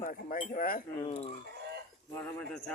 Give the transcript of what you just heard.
มาทำไมใช่ไหม มาทำไมแต่เช้า